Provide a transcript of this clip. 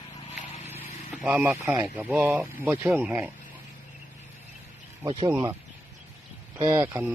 ว่ามักให้ก็บ่เชิงให้ บ่เชิงมัก แพ้คัน